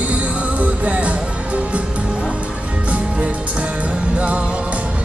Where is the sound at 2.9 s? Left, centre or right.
Right.